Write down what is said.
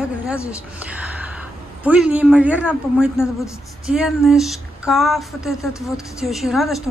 Говорят здесь. Пыль неимоверно, помыть надо будет стены, шкаф вот этот вот. Кстати, очень рада, что